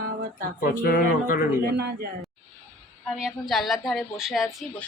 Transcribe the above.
আবার তাকে নিয়ে যেন চলে না যায়। আমি এখন জানলার ধারে বসে আছি, বসে।